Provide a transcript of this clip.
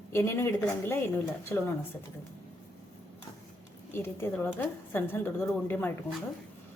ಏನೇನು ಹಿಡಿದಿರಂಗಿಲ್ಲ, ಏನೂ ಇಲ್ಲ, ಚಲೋನ ಅನಿಸ್ತೈತಿ ಇದು. ಈ ರೀತಿ ಅದ್ರೊಳಗೆ ಸಣ್ಣ ಸಣ್ಣ ದೊಡ್ಡ ದೊಡ್ಡ ಉಂಡೆ ಮಾಡಿಟ್ಕೊಂಡು.